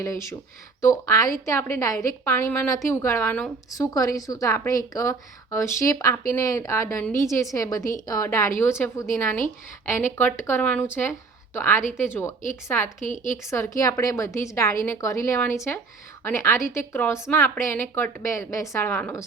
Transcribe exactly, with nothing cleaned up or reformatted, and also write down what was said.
લઈશું. તો આ રીતે આપણે ડાયરેક્ટ પાણીમાં નથી ઉગાડવાનો. શું કરીશું? તો આપણે એક શેપ આપીને આ દંડી જે છે, બધી ડાળીઓ છે ફુદીનાની, એને કટ કરવાનું છે. તો આ રીતે જુઓ, એક સરખી એક સરખી આપણે બધી જ ડાળીને કરી લેવાની છે અને આ રીતે ક્રોસમાં આપણે એને કટ બે બેસાડવાનો છે.